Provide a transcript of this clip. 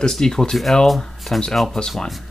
This equal to L times L plus 1.